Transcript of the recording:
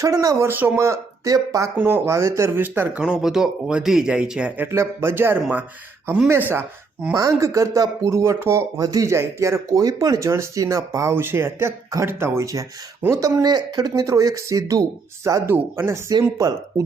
પાછળના વર્ષોમાં તે પાકનો વાવેતર વિસ્તાર ઘણો બધો વધી જાય છે, એટલે બજારમાં હંમેશા માંગ કરતાં પુરવઠો વધી જાય ત્યારે કોઈ પણ જણસીના ભાવ છે તે ઘટતા હોય છે. હું તમને ખેડૂત મિત્રો એક સીધું, સાદું અને સિમ્પલ.